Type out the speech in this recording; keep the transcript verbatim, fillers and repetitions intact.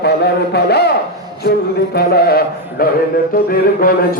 পালার পালা, জলদি পালা, নইলে তোদের গলে।